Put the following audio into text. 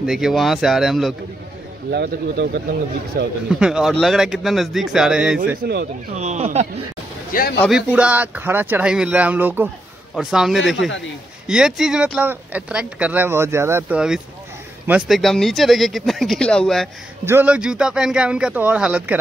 देखिए वहाँ से आ रहे हैं हम लोग। लगा कि बताओ कितना नजदीक से आवत नहीं। और लग रहा है कितना नज़दीक से आ रहे हैं यहीं से। अभी पूरा खड़ा चढ़ाई मिल रहा है हम लोगों को। और सामने देखिए ये चीज़ मतलब अट्रैक्ट कर रहा है बहुत ज़्यादा। तो अभी मस्त एकदम नीचे देखिए कितना गीला हुआ है। जो लोग जूता पहन के आए उनका तो और हालत खराब।